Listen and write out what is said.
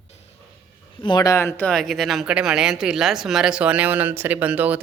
ಮೋಡ ಅಂತೂ ಆಗಿದೆ. ನಮ್ಮ ಕಡೆ ಮಳೆ ಅಂತೂ ಇಲ್ಲ. ಸುಮಾರಾಗಿ ಸೋನೆ ಒಂದೊಂದು ಸರಿ ಬಂದು ಹೋಗುತ್ತೆ.